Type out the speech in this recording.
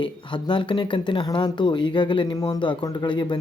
14ನೇ ಕಂತಿನ ಹಣ ಅಂತೂ ಈಗಾಗಲೇ ನಿಮ್ಮ ಒಂದು ಅಕೌಂಟ್ಗಳಿಗೆ ಬಂದಿದೆ.